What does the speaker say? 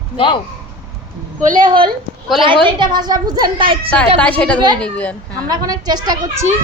কও। কোলে হল। কোলে হল। যেটা ভাষা বুঝেন তাই তাই সেটা ধরে নিবেন। আমরা অনেক চেষ্টা করছি।